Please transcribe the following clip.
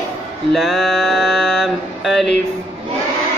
লাম আলিফ।